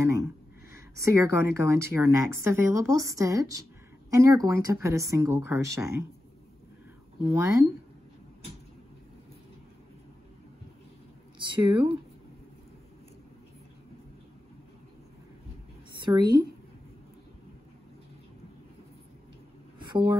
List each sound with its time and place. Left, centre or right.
1.1 s speech: centre
7.2 s speech: centre
11.3 s speech: centre
15.9 s a woman's voice: centre
19.8 s a sound: centre